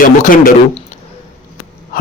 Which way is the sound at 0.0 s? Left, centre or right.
Left.